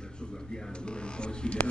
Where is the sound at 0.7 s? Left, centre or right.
Left.